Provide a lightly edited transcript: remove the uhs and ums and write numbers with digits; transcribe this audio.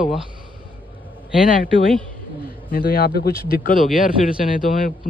हुआ है ना एक्टिव भाई, नहीं तो यहाँ पे कुछ दिक्कत हो गई यार फिर से, नहीं तो मैं।